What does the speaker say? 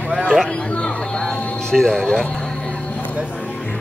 Yeah. See that, yeah.